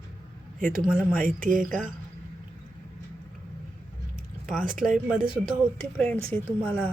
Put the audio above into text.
हे तुम्हाला माहिती आहे का? पास्ट लाईफमध्ये सुद्धा होती फ्रेंड्स ही तुम्हाला.